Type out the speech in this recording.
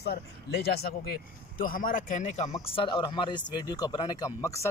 पर ले जा सकोगे। तो हमारा कहने का मकसद और हमारे इस वीडियो को बनाने का मकसद।